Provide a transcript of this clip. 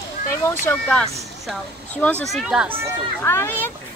They won't show Gus, so she wants to see Gus.